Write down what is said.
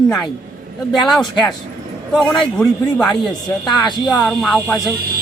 নাই, বেলাও শেষ। তখন এই ঘুরি ফিরি বাড়ি এসছে। তা আসি আর মাও কাছে।